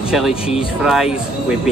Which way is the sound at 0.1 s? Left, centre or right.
Centre.